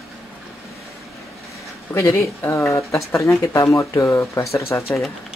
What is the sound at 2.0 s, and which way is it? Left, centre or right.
Speech, left.